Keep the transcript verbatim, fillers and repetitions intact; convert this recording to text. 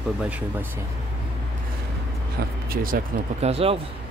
Такой большой бассейн. Через окно показал.